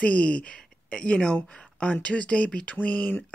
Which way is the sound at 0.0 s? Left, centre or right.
Left.